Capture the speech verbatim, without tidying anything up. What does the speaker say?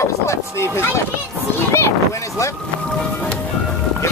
His lip, Steve, his lip. I can't see it. You in his lip?